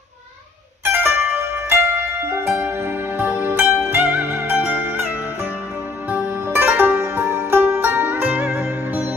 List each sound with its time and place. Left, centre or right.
0.8 s pizzicato: right
6.0 s music: right